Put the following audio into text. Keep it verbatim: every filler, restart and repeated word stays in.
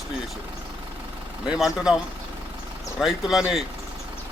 చేసారు. మేము అంటున్నాం, రైతులని.